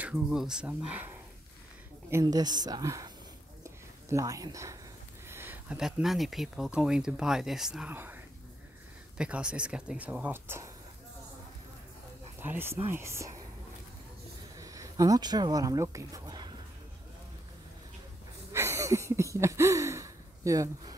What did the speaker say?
Tools in this line. I bet many people going to buy this now because it's getting so hot. That is nice. I'm not sure what I'm looking for. Yeah.